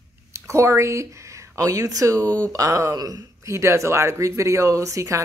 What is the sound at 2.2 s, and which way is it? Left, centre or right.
Speech, centre.